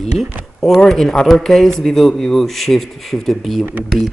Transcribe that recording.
Or in other case, we will shift the B.